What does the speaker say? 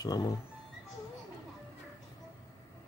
Mă.